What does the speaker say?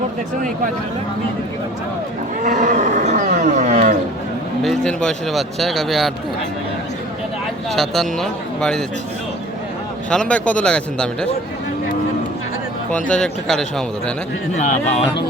20 দিন বয়সের বাচ্চা, গাভি 8 দাঁত, 57 বাড়ি দিচ্ছে। সালাম ভাই, কত লাগাচ্ছেন দাম এটার? 50 একটু কাটে সম্ভবত, তাই না? না, 52।